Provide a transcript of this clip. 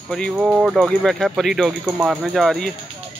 परी वो डॉगी बैठा है, परी डॉगी को मारने जा रही है।